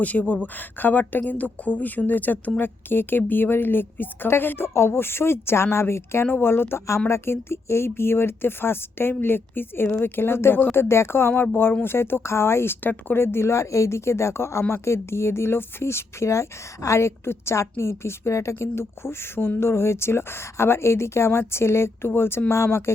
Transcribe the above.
বসে পড়বো। খাবারটা কিন্তু খুবই সুন্দর হয়েছে। আর তোমরা কে কে বিয়েবাড়ির লেগ পিস খাও এটা কিন্তু অবশ্যই জানাবে। কেন বলো তো, আমরা কিন্তু এই বিয়েবাড়িতে first time leg piece এভাবে খেলাম। বলতে বলতে দেখো আমার বরমশাই তো খাওয়াই স্টার্ট করে দিল। আর এইদিকে দেখো আমাকে দিয়ে দিল ফিশ ফ্রাই আর একটু চাটনি। ফিশ ফ্রাইটা কিন্তু খুব সুন্দর হয়েছিল। আবার এইদিকে আমার ছেলে একটু বলছে, মা আমাকে।